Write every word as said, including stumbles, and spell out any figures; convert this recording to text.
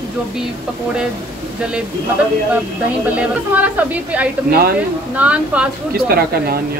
जो भी पकौड़े, जलेबी, मतलब दही बल्ले, बस हमारा सभी पे आइटम नान, नान फास्ट फूड। किस तरह का नान?